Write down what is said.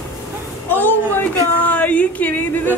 Oh my god, are you kidding? This is